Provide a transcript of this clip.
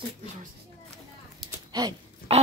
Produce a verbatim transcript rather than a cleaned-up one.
Resources. Hey.